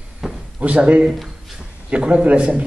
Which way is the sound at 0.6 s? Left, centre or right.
Right.